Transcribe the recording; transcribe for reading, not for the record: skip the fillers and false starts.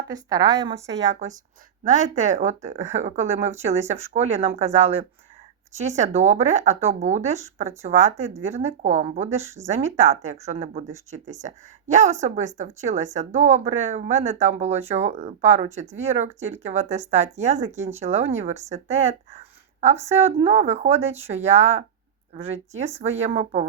Стараємося якось. Знаєте, от коли ми вчилися в школі, нам казали: "Вчися добре, а то будеш працювати двірником, будеш замітати, якщо не будеш вчитися". Я особисто вчилася добре, в мене там було пару четвірок тільки в атестаті, я закінчила університет, а все одно виходить, що я в житті своєму повинна.